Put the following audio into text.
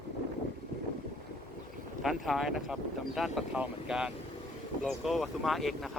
ด้านท้ายนะครับดำด้านตัดเทาเหมือนกัน โลโก้ Azuma X นะครั